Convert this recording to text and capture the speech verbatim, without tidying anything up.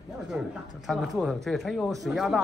就是他能做，对，他有水压大。